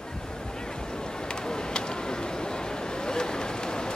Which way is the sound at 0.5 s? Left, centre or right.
Left.